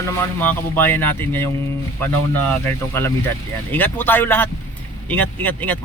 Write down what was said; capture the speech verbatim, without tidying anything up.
Naman mga kababayan natin ngayong panahon na ganitong kalamidad. Yan. Ingat po tayo lahat. Ingat, ingat, ingat.